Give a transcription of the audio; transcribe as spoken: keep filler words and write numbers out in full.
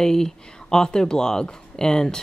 A author blog, and